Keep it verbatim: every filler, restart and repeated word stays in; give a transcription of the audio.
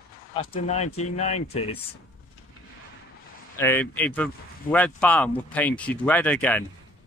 After nineteen nineties, um, if the red barn were painted red again.